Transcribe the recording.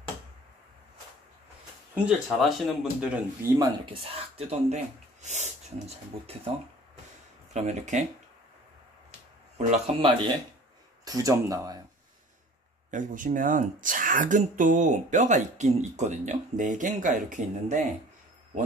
손질 잘 하시는 분들은 위만 이렇게 싹 뜨던데 저는 잘 못해서. 그러면 이렇게 볼락 한 마리에 2점 나와요. 여기 보시면 작은 또 뼈가 있긴 있거든요. 4개인가 이렇게 있는데.